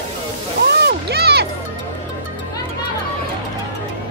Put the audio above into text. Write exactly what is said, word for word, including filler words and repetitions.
Oh, yes!